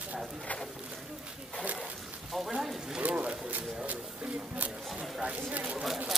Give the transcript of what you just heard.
Oh, we're not even doing 4x4 today, are we? Practicing 4x4.